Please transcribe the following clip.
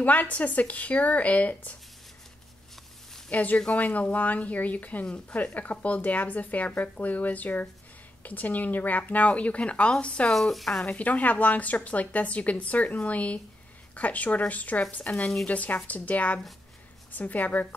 You want to secure it as you're going along here. You can put a couple dabs of fabric glue as you're continuing to wrap. Now you can also, if you don't have long strips like this, you can certainly cut shorter strips, and then you just have to dab some fabric.